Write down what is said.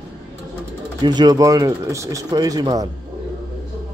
Gives you a bonus. It's crazy, man.